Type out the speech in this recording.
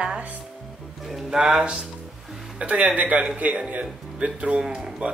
Last. And last, ito yan, hindi, galing kay ano yan, Vitrum.